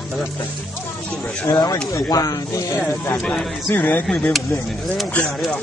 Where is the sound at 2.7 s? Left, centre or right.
Left.